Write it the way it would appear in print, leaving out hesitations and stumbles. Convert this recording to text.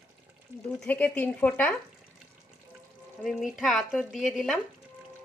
2 থেকে 3 ফোঁটা আমি মিঠা আতর দিয়ে দিলাম।